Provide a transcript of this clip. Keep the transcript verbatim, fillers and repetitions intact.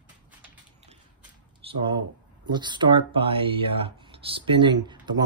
So let's start by uh, spinning the one.